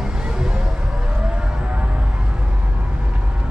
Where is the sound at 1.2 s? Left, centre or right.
Right.